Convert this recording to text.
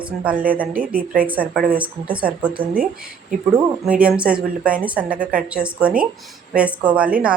పని లేదండి, డీప్ ఫ్రైకి సరిపడా వేసుకుంటే సరిపోతుంది. ఇప్పుడు మీడియం సైజ్ ఉల్లిపాయని సన్నగా కట్ చేసుకొని వేసుకోవాలి.